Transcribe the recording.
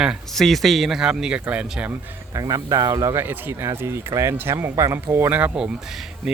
CC นะครับนี่ก็ grand champ ทั้งนับดาวแล้วก็ S-R CC grand champ ของปากน้ำโพนะครับผมนี่